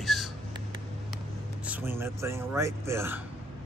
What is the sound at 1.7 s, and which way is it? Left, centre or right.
Speech, centre.